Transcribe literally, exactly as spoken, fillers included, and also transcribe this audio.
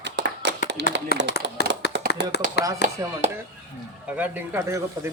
దీని యొక్క ప్రాసెస్ ఏమంటే, అకార్డింగ్ టు అటు ఒక పది.